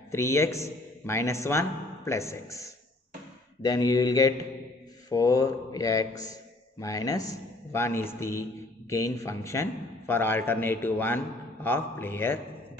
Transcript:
3x minus 1 plus x. Then you will get 4x minus 1 is the gain function for alternative 1 of player.